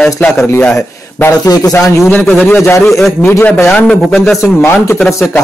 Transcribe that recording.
फैसला कर लिया है। भारतीय किसान यूनियन के जरिए जारी एक मीडिया बयान में भूपेंद्र सिंह मान की तरफ से कहा।